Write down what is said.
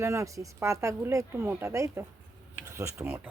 Phalaenopsis পাতাগুলো একটু মোটা, তাই তো? যথেষ্ট মোটা।